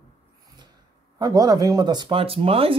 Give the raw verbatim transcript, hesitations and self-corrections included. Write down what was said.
Agora vem uma das partes mais